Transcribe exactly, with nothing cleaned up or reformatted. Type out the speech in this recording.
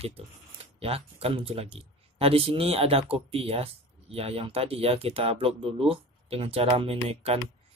Gitu. Ya, kan muncul lagi. Nah, di sini ada copy ya. Ya, yang tadi ya kita blok dulu dengan cara menekan.